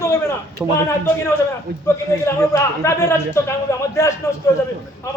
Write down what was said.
করবে না, না না, তোকে নেওয়া যাবে না, তোকে নিয়ে গেলে আমার প্রাইভেট রাজত্ব কায়েম হবে, আমার দেশ নষ্ট হয়ে যাবে।